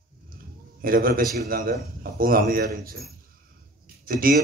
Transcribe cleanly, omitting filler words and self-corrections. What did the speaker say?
நிறைய பேர் பேசிக்கிட்டு இருந்தாங்க. அப்போவும் அமைதியாக இருந்துச்சு. திடீர்.